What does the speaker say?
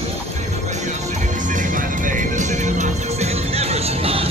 Favorite radio city, the city by the bay, the city that rocks, the city that never sleeps.